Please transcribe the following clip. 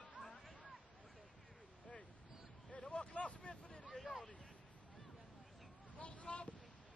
Hey, hey, dat waor klasse mitverdediger, Jordi.